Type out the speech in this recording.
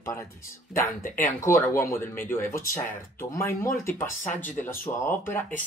Paradiso. Dante è ancora uomo del Medioevo, certo, ma in molti passaggi della sua opera è